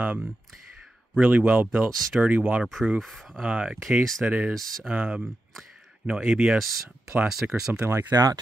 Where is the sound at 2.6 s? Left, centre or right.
Centre.